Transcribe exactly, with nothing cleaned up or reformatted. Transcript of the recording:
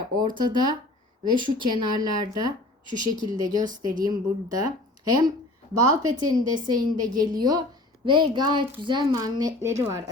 Ortada ve şu kenarlarda, şu şekilde göstereyim burada. Hem bal peteğin deseninde geliyor ve gayet güzel magnetleri var.